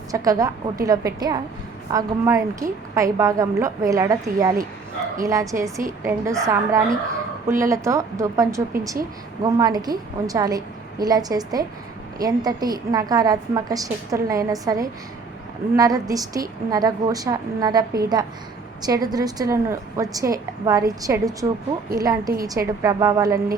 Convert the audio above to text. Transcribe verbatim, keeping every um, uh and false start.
చక్కగా ఉట్టిలో పెట్టి ఆ గుమ్మానికి పై భాగంలో వేలాడ తీయాలి. ఇలా చేసి రెండు సాంబ్రాణి పుల్లలతో ధూపం చూపించి గుమ్మానికి ఉంచాలి. ఇలా చేస్తే ఎంతటి నకారాత్మక శక్తులనైనా సరే, నరదిష్టి, నరఘోష, నరపీడ, చెడు దృష్టిలను వచ్చే వారి చెడు చూపు, ఇలాంటి చెడు ప్రభావాలన్నీ.